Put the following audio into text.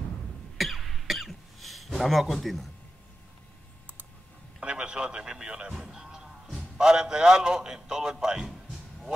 Vamos a continuar. Una inversión de 3.000 millones de pesos para entregarlo en todo el país.